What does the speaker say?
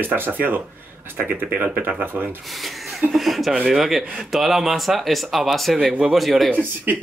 Estar saciado hasta que te pega el petardazo dentro. O sea, me digo que toda la masa es a base de huevos y Oreo. Sí.